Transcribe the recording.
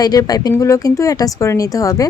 সাইডের পাইপিংগুলো কিন্তু অ্যাটাচ করে নিতে হবে।